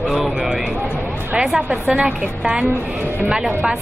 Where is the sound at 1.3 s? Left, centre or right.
Centre.